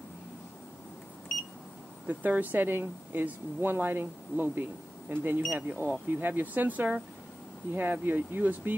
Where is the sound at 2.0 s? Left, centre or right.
Right.